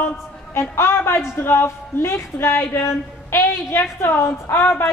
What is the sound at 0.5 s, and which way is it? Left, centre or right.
Speech, left.